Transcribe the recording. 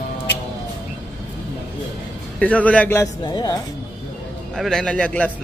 Déjà azolia glace na ye, abelangi nalia glace.